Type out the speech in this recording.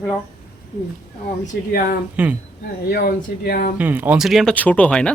Oncidium. হুম। হ্যাঁ, এই oncidium. অনসিডিয়ামটা ছোট হয় না?